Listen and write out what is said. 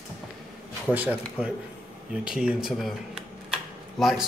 Of course, you have to put your key into the light.